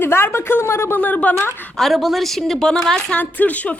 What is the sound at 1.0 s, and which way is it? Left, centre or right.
Speech, left.